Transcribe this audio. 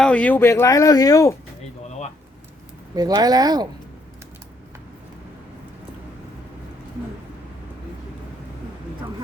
ฮิว break ride แล้วฮิว เฮ้ยโดนแล้วว่ะ Break ride แล้ว 2